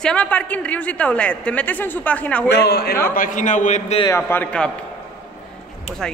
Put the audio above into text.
Se llama Parking Rius y Taulet. Te metes en su página web, No, en la página web de Aparcap. Pues ahí.